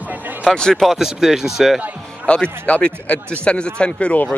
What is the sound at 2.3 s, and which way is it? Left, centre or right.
Speech, centre.